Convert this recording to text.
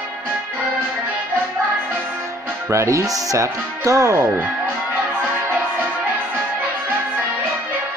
Ready, set, go!